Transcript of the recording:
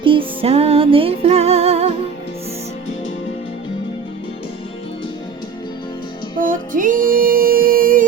Pisany w las. Bo